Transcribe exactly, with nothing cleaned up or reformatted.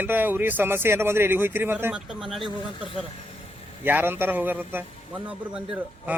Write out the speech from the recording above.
ಏನ್ರ ಊರಿಗೆ ಸಮಸ್ಯೆ ಏನಾರ ಬಂದ್ರೆ ಎಲ್ಲಿಗೆ ಹೋಯ್ತೀರಿ ಮತ್ತೆ? ಮತ್ತೆ ಮನಾಡಿ ಹೋಗಂತಾರ ಸರ್. ಯಾರಂತಾರ ಹೋಗಾರಂತ? ಮೊನ್ನೊಬ್ರು ಬಂದಿರು.